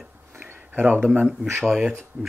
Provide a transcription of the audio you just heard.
Hər halda mən müşayiət.